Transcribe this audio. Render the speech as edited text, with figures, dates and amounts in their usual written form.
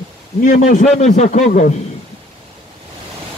Nie możemy za kogoś.